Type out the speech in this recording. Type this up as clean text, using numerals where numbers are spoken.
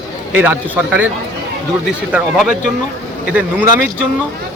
এই রাজ্য সরকারের দূরদৃষ্টিতার অভাবের জন্য, এদের নোংরামির জন্য।